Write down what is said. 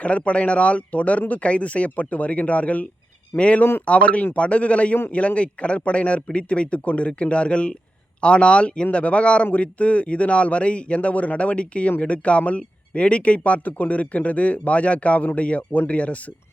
கடற்படையினரால் தொடர்ந்து கைது செய்யப்பட்டு வருகின்றார்கள். மேலும் அவர்களின் படகுகளையும் இலங்கை கடற்படையினர் பிடித்து வைத்துக் கொண்டிருக்கின்றார்கள். ஆனால் இந்த விவகாரம் குறித்து இதுநாள் வரை எந்த ஒரு நடவடிக்கையும் எடுக்காமல் வேடிக்கை பார்த்து கொண்டிருக்கின்றது பாஜகவினுடைய ஒன்றிய அரசு.